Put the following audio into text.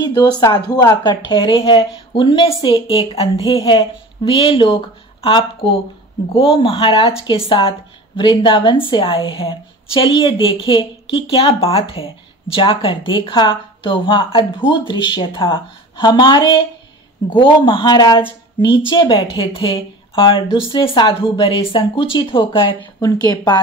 दो साधु आकर ठहरे हैं, उनमें से एक अंधे हैं। वे लोग आपको गो महाराज के साथ वृंदावन से आए हैं। चलिए देखें कि क्या बात है। जाकर देखा तो वहां अद्भुत दृश्य था। हमारे गो महाराज नीचे बैठे थे और दूसरे साधु बड़े संकुचित होकर उनके पास।